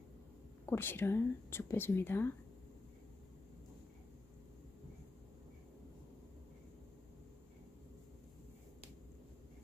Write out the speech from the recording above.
꼬리실을 쭉 빼줍니다.